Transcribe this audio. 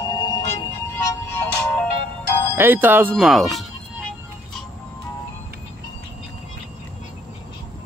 8,000 miles.